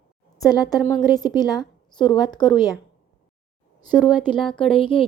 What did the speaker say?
चला तर मग रेसिपीला सुरुवात करूया. सुरुवातीला कढई घ्यायची.